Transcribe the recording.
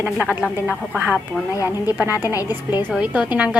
Naglakad lang din ako kahapon. Ayan, hindi pa natin na-display. So ito, tinanggal.